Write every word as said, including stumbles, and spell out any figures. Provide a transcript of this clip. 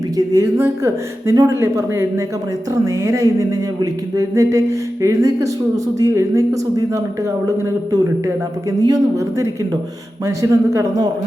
എഴുന്നേക്ക്, നിന്നോടല്ലേ പറഞ്ഞ് എഴുന്നേക്കാൻ പറഞ്ഞു, എത്ര നേരമായി നിന്നെ ഞാൻ വിളിക്കുന്നു, എഴുന്നേറ്റ് എഴുന്നേക്ക് സുധി, എഴുന്നേക്ക് സുധി എന്ന് പറഞ്ഞിട്ട് അവളിങ്ങനെ ഇട്ട് ഉരുട്ടുകയാണ്. അപ്പോഴേക്ക് നീ ഒന്ന് വെറുതെ ഇരിക്കണ്ടോ, മനുഷ്യനൊന്ന് കിടന്നുറങ്ങാൻ.